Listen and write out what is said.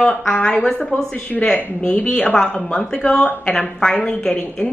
I was supposed to shoot it maybe about a month ago and I'm finally getting into